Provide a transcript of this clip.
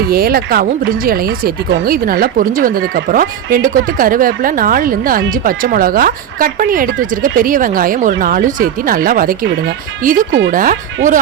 ஏலக்காவும் பிரிஞ்சி இலையும் சேர்த்திக்கோங்க. இது நல்லா பொரிஞ்சு வந்ததுக்கப்புறம் 2 கொத்து கருவேப்பிலை, 4லேருந்து 5 பச்சை மிளகா, கட் பண்ணி எடுத்து வச்சிருக்க பெரிய வெங்காயம் ஒரு 4 சேர்த்தி நல்லா வதக்கி விடுங்க. இது கூட ஒரு